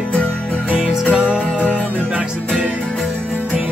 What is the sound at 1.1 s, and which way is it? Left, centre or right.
Music, right.